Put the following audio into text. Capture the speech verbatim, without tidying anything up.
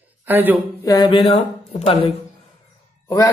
અહીં જો, એ અહીંયા બેના ઉપર લખ્યું. હવે.